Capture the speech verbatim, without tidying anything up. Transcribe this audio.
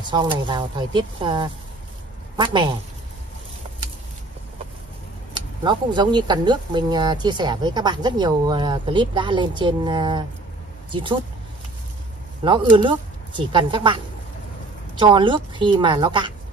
Xoong này vào thời tiết uh, mát mẻ. Nó cũng giống như cần nước, mình uh, chia sẻ với các bạn rất nhiều uh, clip đã lên trên uh, YouTube. Nó ưa nước, chỉ cần các bạn cho nước khi mà nó cạn.